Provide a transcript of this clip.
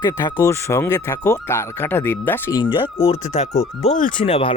থাকো, সঙ্গে থাকো, তারকাটা দেবদাস এনজয় করতে থাকো। বলছি না ভালো।